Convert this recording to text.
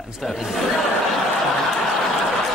Instead.